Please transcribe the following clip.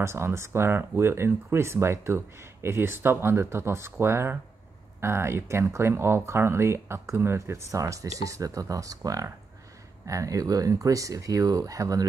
On the square will increase by 2. If you stop on the total square, you can claim all currently accumulated stars. This is the total square, and it will increase if you haven't.